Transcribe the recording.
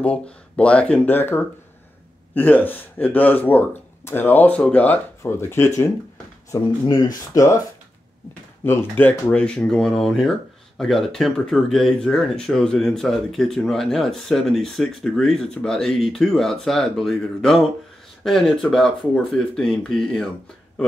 Black & Decker. Yes, it does work. And I also got, for the kitchen, some new stuff. Little decoration going on here. I got a temperature gauge there, and it shows it inside the kitchen right now. It's 76 degrees. It's about 82 outside, believe it or don't. And it's about 4:15 p.m.